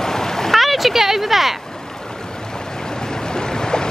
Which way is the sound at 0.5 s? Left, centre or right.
Centre.